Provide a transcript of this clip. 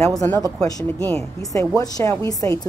That was another question again. He said, what shall we say to